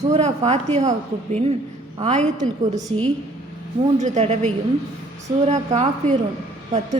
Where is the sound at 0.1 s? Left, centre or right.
Right.